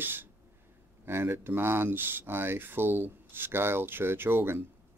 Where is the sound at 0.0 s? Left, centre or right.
Right.